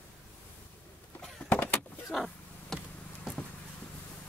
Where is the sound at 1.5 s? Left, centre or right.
Centre.